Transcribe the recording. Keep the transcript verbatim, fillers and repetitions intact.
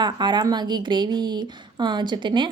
ಆರಾಮಾಗಿ ಗ್ರೇವಿ ಜೊತೆನೇ.